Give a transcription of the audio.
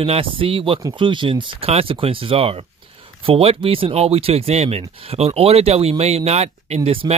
Do not see what conclusions consequences are. For what reason are we to examine? In order that we may not in this matter.